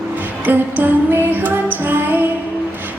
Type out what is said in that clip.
เกิดดังในหัวใจ